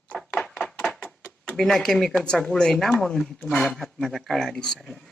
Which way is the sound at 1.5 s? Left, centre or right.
Centre.